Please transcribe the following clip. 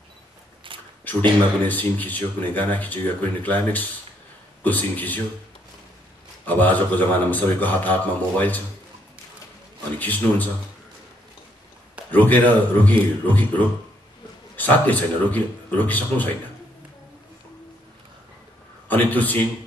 सुटिङमा कुनै सिन खिच्यो, कुनै गाना खिच्यो या कुनै क्लाइमेक्सको सिन खिच्यो। अब आजको जमानामा सबैको हात हातमा मोबाइल छ अनि खिच्नुहुन्छ, रोकेर रोकी रोकी रोक साध्य छैन, रोकिसक्नु छैन। अनि त्यो सिन।